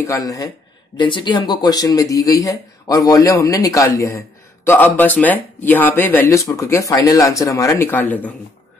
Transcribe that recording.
निकालना है। डेंसिटी हमको क्वेश्चन में दी गई है और वॉल्यूम हमने निकाल लिया है। तो अब बस मैं यहाँ पे वैल्यूज पुट करके फाइनल आंसर हमारा निकाल लेता हूँ।